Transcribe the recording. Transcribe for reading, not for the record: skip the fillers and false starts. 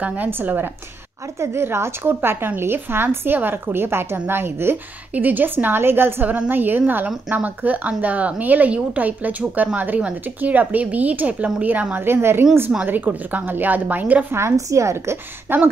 இருக்காங்கன்னு சொல்ல வரேன். அடுத்தது ராஜ்கோட் பேட்டர்ன்லேயே ஃபேன்சியாக வரக்கூடிய பேட்டர்ன் தான் இது. இது ஜஸ்ட் 4.25 சவரன் தான் இருந்தாலும் நமக்கு அந்த மேலே யூ டைப்பில் சோக்கர் மாதிரி வந்துட்டு கீழே அப்படியே வி டைப்பில் முடிகிற மாதிரி அந்த ரிங்ஸ் மாதிரி கொடுத்துருக்காங்க இல்லையா, அது பயங்கர ஃபேன்சியாக இருக்குது. நமக்கு.